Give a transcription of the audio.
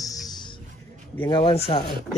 Bien avanzado.